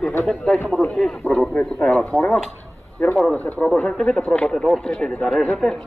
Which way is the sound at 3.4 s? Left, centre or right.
Left.